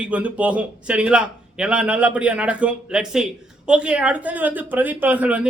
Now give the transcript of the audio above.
வந்து போகும். சரிங்களா? எல்லாம் நல்லபடியாக நடக்கும். Let's see. Okay, அடுத்தது வந்து பிரதீப் அவர்கள் வந்து.